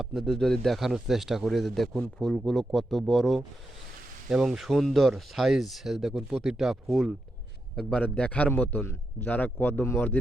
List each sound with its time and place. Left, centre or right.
0.0 s speech: centre
0.3 s speech: centre
0.7 s speech: centre
4.3 s speech: centre
6.8 s speech: centre
7.9 s a man's voice: left
8.4 s a man's voice: left